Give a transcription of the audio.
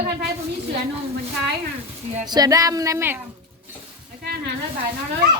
คันไผบ่มีเสือนุ่งเพิ่นขายค่ะ เสือดำนะแม่ ราคา500 บาทเอาเลย